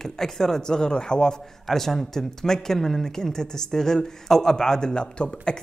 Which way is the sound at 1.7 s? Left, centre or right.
Centre.